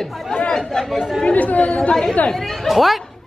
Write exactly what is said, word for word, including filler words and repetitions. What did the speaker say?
Finish the time. What?